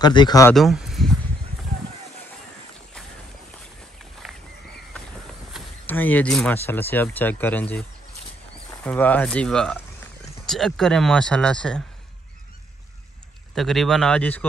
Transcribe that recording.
कर दिखा दूं। ये जी माशाल्लाह से आप चेक करें जी, वाह जी वाह, चेक करें माशाल्लाह से। तकरीबन आज इसको।